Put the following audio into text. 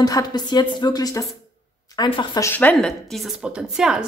Und hat bis jetzt wirklich das einfach verschwendet, dieses Potenzial.